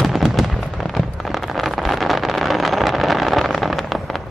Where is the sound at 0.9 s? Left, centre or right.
Centre.